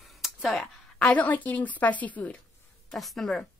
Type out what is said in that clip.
So yeah, I don't like eating spicy food. That's number